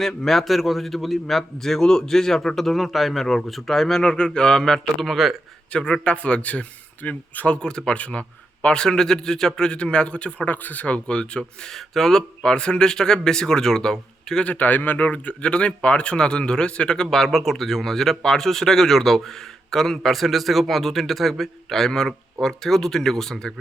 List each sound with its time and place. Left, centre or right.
0.2 s a man's voice: centre
2.7 s a man's voice: centre
4.0 s speech: centre
5.7 s speech: left
7.6 s speech: centre
7.9 s speech: left
8.6 s speech: centre
10.5 s speech: left; by 11.7 s centre
11.7 s speech: centre
14.4 s speech: left; by 23.6 s centre